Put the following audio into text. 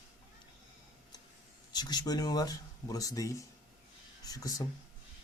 Çıkış bölümü var. Burası değil. Şu kısım.